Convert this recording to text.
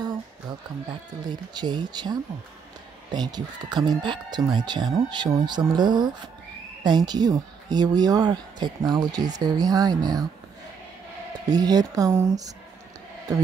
Welcome back to Lady J channel. Thank you for coming back to my channel, showing some love. Thank you. Here we are. Technology is very high now. 3 headphones, 3.